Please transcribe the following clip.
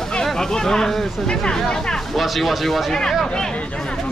我是。